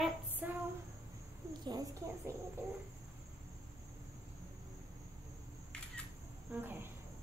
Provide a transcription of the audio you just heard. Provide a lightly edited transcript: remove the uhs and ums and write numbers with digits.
So you guys can't see it there. Okay.